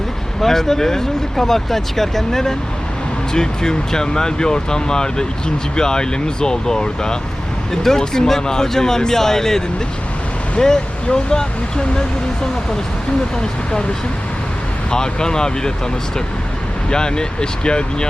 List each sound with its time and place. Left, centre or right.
0.4 s speech: centre
14.8 s speech: left
16.9 s speech: left